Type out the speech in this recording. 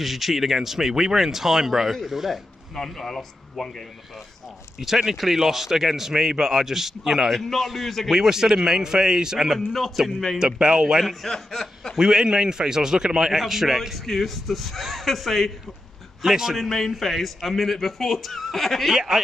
Because you cheated against me. We were in time, bro. All day. No, I lost one game in the first. You technically lost against me, but I just, you know. I did not lose against We were still in main phase, and the bell went. We were in main phase. I was looking at my extra deck. No excuse to say, hang on in main phase a minute before time. Yeah, I